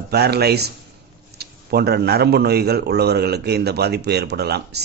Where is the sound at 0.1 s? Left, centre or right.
Right.